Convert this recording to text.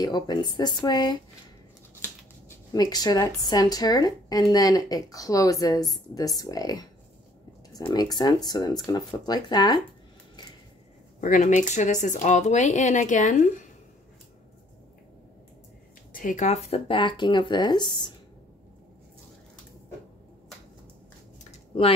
It opens this way. Make sure that's centered, and then it closes this way. Does that make sense? So then it's gonna flip like that. We're gonna make sure this is all the way in again. Take off the backing of this. Line